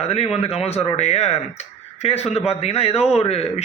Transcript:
அதுலேயும் வந்து கமல் சாரோடைய ஃபேஸ் வந்து பார்த்தீங்கன்னா ஏதோ ஒரு.